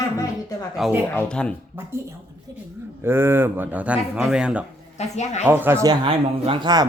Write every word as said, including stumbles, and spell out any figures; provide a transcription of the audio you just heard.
มาอยู่แต่ว่าก็ เอาเอาท่าน บัดอีแอวมันคือได้ยิน เออบ่เอาท่านเขาแม่นดอก ก็เสียหาย เขาเขาเสียหายหมองหลังคา